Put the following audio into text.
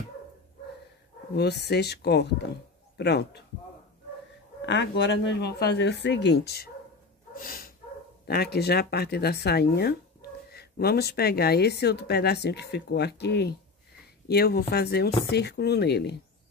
Vocês cortam. Pronto. Agora, nós vamos fazer o seguinte. Tá? Aqui já a parte da sainha. Vamos pegar esse outro pedacinho que ficou aqui e eu vou fazer um círculo nele.